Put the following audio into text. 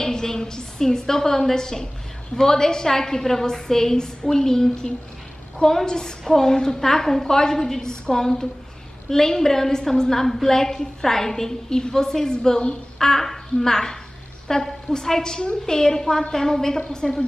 Gente, sim, estou falando da Shein. Vou deixar aqui pra vocês o link com desconto, tá? Com código de desconto. Lembrando, estamos na Black Friday e vocês vão amar. Tá o site inteiro com até 90%